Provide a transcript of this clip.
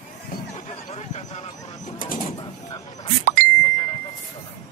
ওই যে শরীরটা জ্বালা পোড়া করলো। আমি ভাবি।